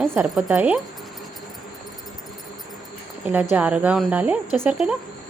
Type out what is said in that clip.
సరిపోతాయి. ఇలా జారుగా ఉండాలి. చూసారు కదా.